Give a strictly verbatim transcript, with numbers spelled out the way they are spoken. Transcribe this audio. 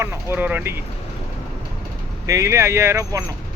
போடணும். ஒரு ஒரு வண்டிக்கு டெய்லியும் ஐயாயிரம் போடணும்.